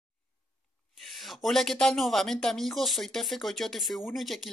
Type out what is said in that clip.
Hola, ¿qué tal nuevamente, amigos? Soy Tefe Coyote F1 y aquí